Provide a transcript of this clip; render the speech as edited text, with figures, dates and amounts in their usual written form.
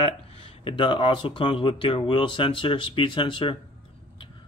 It also comes with your wheel sensor, speed sensor.